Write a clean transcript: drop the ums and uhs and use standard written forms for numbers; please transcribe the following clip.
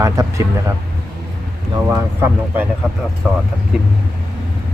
านทับทิมนะครับ เราวางคว่ำลงไปนะครับแล้วสอดทับทิม